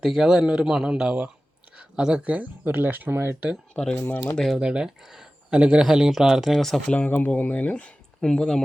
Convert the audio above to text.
കത്തിക്കാതെ തന്നെ ഒരു മണം ഉണ്ടാവുക, അതൊക്കെ ഒരു ലക്ഷണമായിട്ട് പറയുന്നതാണ്. ദേവതയുടെ അനുഗ്രഹം അല്ലെങ്കിൽ പ്രാർത്ഥനകൾ സഫലമാക്കാൻ പോകുന്നതിന് മുമ്പ് നമ്മൾ.